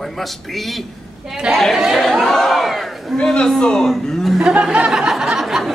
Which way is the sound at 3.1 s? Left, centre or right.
Centre.